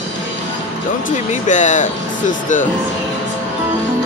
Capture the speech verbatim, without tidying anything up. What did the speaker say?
Don't treat me bad, sister.